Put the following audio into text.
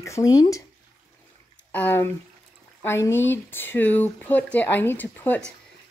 Cleaned. I need to put